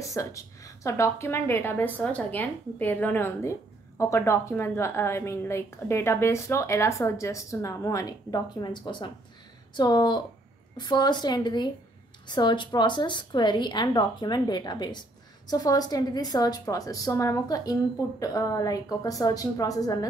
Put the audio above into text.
Search. So document database search again పేరులోనే ఉంది, ఒక document, I mean like డేటాబేస్లో ఎలా సర్చ్ చేస్తున్నాము అని డాక్యుమెంట్స్ కోసం. సో ఫస్ట్ ఏంటిది? Search process, query and document database. So first ఏంటిది? Search process. So మనం ఒక ఇన్పుట్, లైక్ ఒక సర్చింగ్ ప్రాసెస్ అనేది.